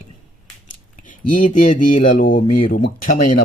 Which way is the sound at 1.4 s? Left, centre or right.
Left.